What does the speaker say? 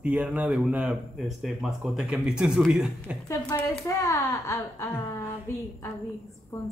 Tierna de una mascota que han visto en su vida. Se parece a Big.